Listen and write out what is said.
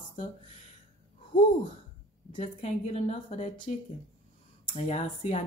Whew, just can't get enough of that chicken. And y'all see I